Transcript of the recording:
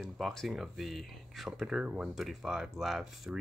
Unboxing of the Trumpeter 135 LAV3.